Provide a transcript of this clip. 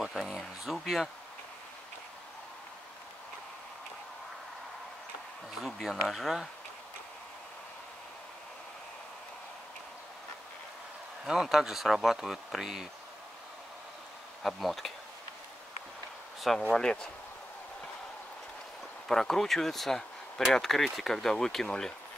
Вот они, зубья. Зубья ножа. И он также срабатывает при обмотке. Сам валет прокручивается при открытии, когда выкинули.